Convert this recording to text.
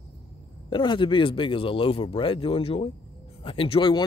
They don't have to be as big as a loaf of bread to enjoy. I enjoy one.